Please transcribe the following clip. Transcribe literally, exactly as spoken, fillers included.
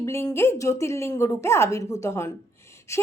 শিবলিঙ্গেই জ্যোতির্লিঙ্গ রূপে আবির্ভূত হন।